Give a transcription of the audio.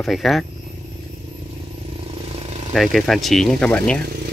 Phải khác. Đây cây phan chí nhé các bạn nhé.